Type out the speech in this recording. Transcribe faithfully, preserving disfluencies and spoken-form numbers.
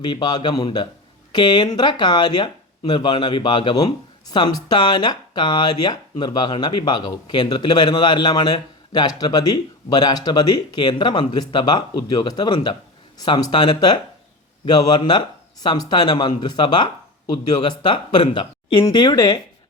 വിഭാഗമുണ്ട്. കേന്ദ്ര കാര്യ നിർവഹണ വിഭാഗവും സംസ്ഥാന കാര്യ നിർവഹണ വിഭാഗവും. കേന്ദ്രത്തിൽ വരുന്നത് ആരെല്ലാമാണ്? രാഷ്ട്രപതി, ഉപരാഷ്ട്രപതി, കേന്ദ്ര മന്ത്രിസഭ, ഉദ്യോഗസ്ഥ വൃന്ദം. സംസ്ഥാനത്ത് ഗവർണർ, സംസ്ഥാന മന്ത്രിസഭ, ഉദ്യോഗസ്ഥ വൃന്ദം. ഇന്ത്യയുടെ